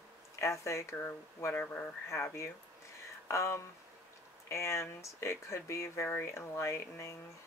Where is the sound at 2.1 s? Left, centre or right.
Left.